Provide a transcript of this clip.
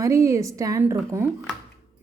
மாதிரி ஸ்டாண்ட் இருக்கும்.